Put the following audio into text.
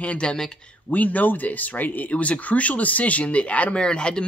Pandemic. We know this, right? It was a crucial decision that Adam Aron had to